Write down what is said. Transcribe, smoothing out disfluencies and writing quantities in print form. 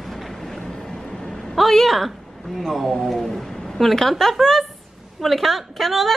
Oh yeah. No. You want to count that for us? Want to count all that?